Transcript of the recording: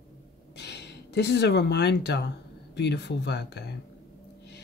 This is a reminder, beautiful Virgo.